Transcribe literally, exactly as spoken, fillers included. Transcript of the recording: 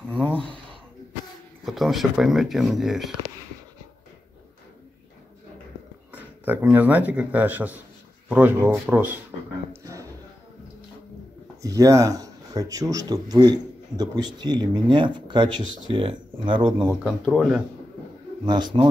Ну, потом все поймете, я надеюсь. Так, у меня знаете, какая сейчас просьба, вопрос? Какая? Я хочу, чтобы вы допустили меня в качестве народного контроля на основе.